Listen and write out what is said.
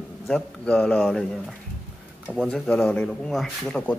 ZGL này, carbon ZGL này nó cũng rất là có.